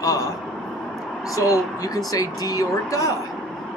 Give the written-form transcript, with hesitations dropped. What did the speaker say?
So you can say D or da.